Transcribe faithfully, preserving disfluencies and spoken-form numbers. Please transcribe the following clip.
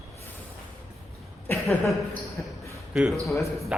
그 그렇다고 해서.